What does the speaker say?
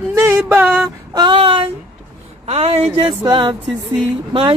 Neighbor, I just love to see my.